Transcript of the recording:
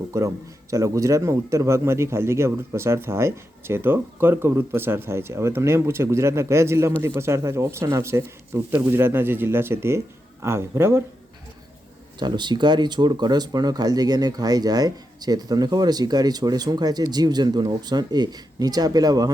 ક્રમ. ચાલો, ગુજરાતમાં ઉત્તર ભાગમાંથી ખાલી જગ્યા વૃત્ત પસાર થાય છે, તો કર્કવૃત પસાર થાય છે. હવે તમને એમ પૂછે ગુજરાતના કયા જિલ્લામાંથી પસાર થાય છે, ઓપ્શન આપશે તો ઉત્તર ગુજરાતના જે જિલ્લા છે તે આવે, બરાબર. ચાલો, શિકારી છોડ કરસપર્ણ ખાલી જગ્યાને ખાઈ જાય છે, તો તમને ખબર છે શિકારી છોડે શું ખાય છે? જીવજંતુનો, ઓપ્શન એ. નીચે આપેલા વાહન.